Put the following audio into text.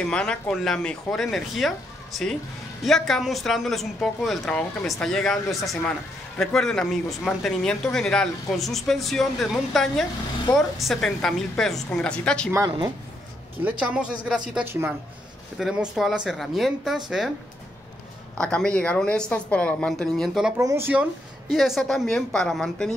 Semana con la mejor energía, ¿sí? Y acá mostrándoles un poco del trabajo que me está llegando esta semana. Recuerden, amigos, mantenimiento general con suspensión de montaña por 70.000 pesos, con grasita Shimano, ¿no? Aquí le echamos es grasita Shimano. Aquí tenemos todas las herramientas, ¿eh? Acá me llegaron estas para el mantenimiento de la promoción y esta también para mantenimiento.